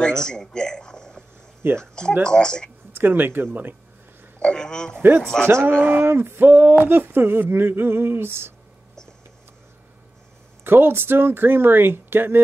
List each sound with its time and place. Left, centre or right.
0.0 s a man's voice: centre
2.9 s speech: right
4.4 s speech: centre
5.8 s speech: right
10.6 s speech: right